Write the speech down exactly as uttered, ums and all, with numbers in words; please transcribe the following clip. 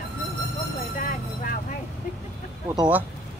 Có người ra người vào ngay. Ô tô á?